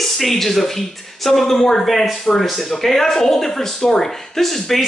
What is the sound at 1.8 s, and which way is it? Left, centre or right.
A man's voice, centre.